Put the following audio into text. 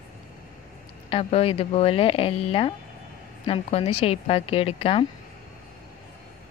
അപ്പോൾ ഇതുപോലെ എല്ലാം നമുക്കൊന്ന് ഷേപ്പാക്കി എടുക്കാം.